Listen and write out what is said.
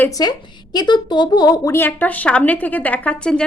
হয়েছে, কিন্তু তবুও উনি একটা সামনে থেকে দেখাচ্ছেন যেন।